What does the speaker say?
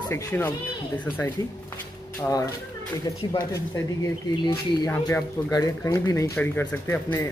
Section of the society. एक अच्छी बात है सोसाइटी के लिए कि यहाँ पे आप गाड़ियाँ कहीं भी नहीं खड़ी कर सकते, अपने।